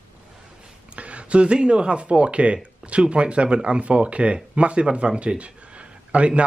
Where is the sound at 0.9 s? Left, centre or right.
Right.